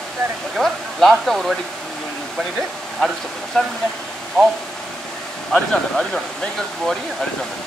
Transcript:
ஓகேவா? லாஸ்ட்டாக ஒரு வாட்டி பண்ணிட்டு அடுத்த ஸ்டெப் ஸ்டார்ட் பண்ணுங்க. Off, horizontal, horizontal, make your body horizontal.